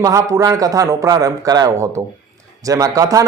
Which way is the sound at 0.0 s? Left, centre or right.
Right.